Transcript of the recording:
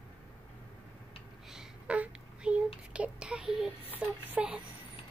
My arms get tired so fast.